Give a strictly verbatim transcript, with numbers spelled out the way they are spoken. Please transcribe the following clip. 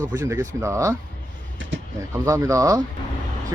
보시면 되겠습니다. 네, 감사합니다.